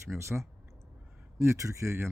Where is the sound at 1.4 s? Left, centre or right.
Right.